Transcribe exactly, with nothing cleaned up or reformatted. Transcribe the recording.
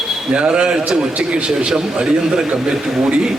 ഞായറാഴ്ച ഉച്ചയ്ക്ക് ശേഷം അടിയന്തര കമ്മിറ്റി കൂടി.